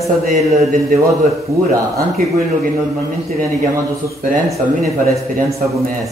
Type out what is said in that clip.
Del devoto è pura, anche quello che normalmente viene chiamato sofferenza, lui ne farà esperienza come.